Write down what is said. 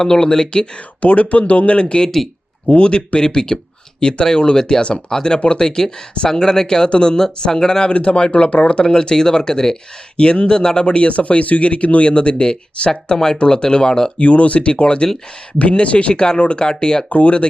എന്നുള്ള നിലയ്ക്ക് പൊടിപ്പും തൊങ്ങലും കയറ്റി ഊതിപ്പെരുപ്പിക്കും. ഇത്രയേ ഉള്ളൂ വ്യത്യാസം. അതിനപ്പുറത്തേക്ക് സംഘടനയ്ക്കകത്ത് നിന്ന് സംഘടനാവിരുദ്ധമായിട്ടുള്ള പ്രവർത്തനങ്ങൾ ചെയ്തവർക്കെതിരെ എന്ത് നടപടി SFI സ്വീകരിക്കുന്നു എന്നതിൻ്റെ ശക്തമായിട്ടുള്ള തെളിവാണ് യൂണിവേഴ്സിറ്റി കോളേജിൽ ഭിന്നശേഷിക്കാരനോട് കാട്ടിയ ക്രൂരത.